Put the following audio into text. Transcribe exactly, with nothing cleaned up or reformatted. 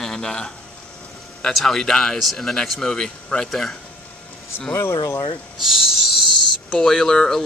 And uh, that's how he dies in the next movie, right there. Spoiler alert. Spoiler alert.